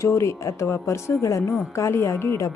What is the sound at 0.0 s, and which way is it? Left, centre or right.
A woman's voice, left.